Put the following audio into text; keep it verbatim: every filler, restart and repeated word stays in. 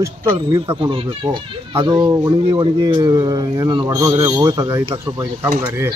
ಇಷ್ಟು ಅದ್ರ ನೀರು ತಗೊಂಡು ಹೋಗಬೇಕು. ಅದು ಒಣಗಿ ಒಣಗಿ ಏನನ್ನು ಒಡೆದೋದ್ರೆ ಹೋಗುತ್ತದೆ ಐದು ಲಕ್ಷ ರೂಪಾಯಿಗೆ ಕಾಮಗಾರಿ.